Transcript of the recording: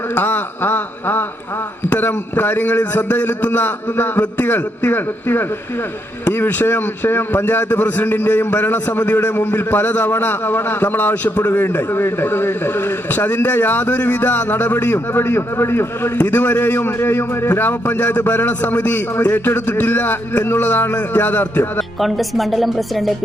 ഇത്തരം കാര്യങ്ങളിൽ ശ്രദ്ധ ചെലുത്തുന്ന വ്യക്തികൾ ഈ വിഷയം പഞ്ചായത്ത് പ്രസിഡന്റിന്റെയും ഭരണസമിതിയുടെ മുമ്പിൽ പലതവണ നമ്മൾ ആവശ്യപ്പെടുകയുണ്ടായി. പക്ഷെ അതിന്റെ യാതൊരുവിധ നടപടിയും ഇതുവരെയും ഗ്രാമപഞ്ചായത്ത് ഭരണസമിതി ഏറ്റെടുത്തിട്ടില്ല എന്നുള്ളതാണ് യാഥാർത്ഥ്യം. കോൺഗ്രസ് മണ്ഡലം പ്രസിഡന്റ്.